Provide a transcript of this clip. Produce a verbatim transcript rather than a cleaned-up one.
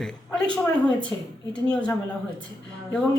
অনেক সময় হয়েছে, এটা নিয়েও ঝামেলা হয়েছে এবং।